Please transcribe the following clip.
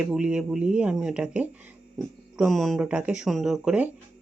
বুলিয়ে বুলিয়ে আমি ওটাকে পুরো মণ্ডটাকে সুন্দর করে।